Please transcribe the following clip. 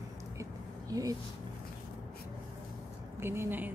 Eat. You eat. Ganina.